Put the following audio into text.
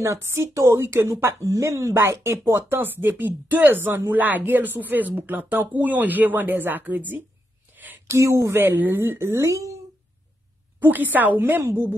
Nan ti tori ke nou pat menm bay enpòtans depi 2 zan nou lage l sou Facebook lan tankou yon je vandèz a kredi ki ouvè liy. Poukisa ou menm boubou.